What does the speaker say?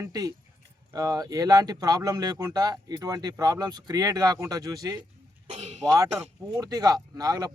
ఎలాంటి ప్రాబ్లం లేకుండా, ఇటువంటి ప్రాబ్లమ్స్ క్రియేట్ కాకుండా చూసి వాటర్ పూర్తిగా నాగుల.